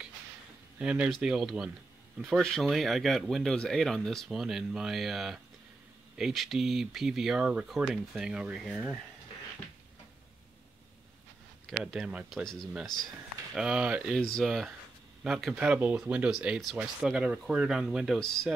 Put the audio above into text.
And there's the old one. Unfortunately, I got Windows 8 on this one, and my HD PVR recording thing over here. God damn, my place is a mess. Is not compatible with Windows 8, so I still got to record it on Windows 7.